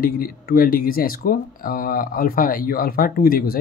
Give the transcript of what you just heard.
12 degree चाहिँ यसको alpha, यो alpha 2 दिएको छ।